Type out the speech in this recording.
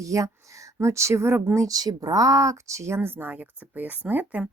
Є, ну, чи виробничий брак, чи я не знаю, як це пояснити.